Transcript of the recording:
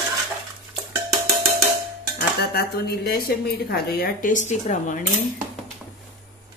आतां तातूंत इल्लेशें मीठ घालुया टेस्टी प्रमाणे.